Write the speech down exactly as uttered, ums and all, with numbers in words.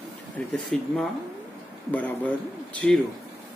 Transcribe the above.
એટલે કે સિગ્મા બરાબર જીરો.